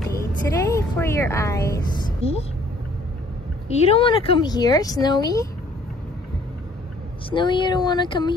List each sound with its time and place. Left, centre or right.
0.2 s a woman's voice: centre
3.6 s speech: centre
7.2 s speech: centre